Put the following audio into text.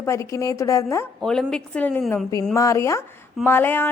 പരിക്കിനെ തുടർന്ന് ഒളിമ്പിക്സിൽ നിന്നും പിന്മാറിയ മലയാളി.